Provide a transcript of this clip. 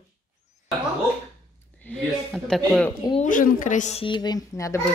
Вот такой ужин красивый. Надо будет.